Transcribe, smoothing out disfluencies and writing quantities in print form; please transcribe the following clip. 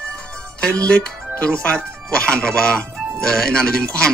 ትልቅ ትሩፋት waxaan rabaa inaan idinku.